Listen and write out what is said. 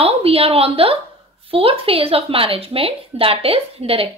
Now we are on the fourth phase of management, that is directive.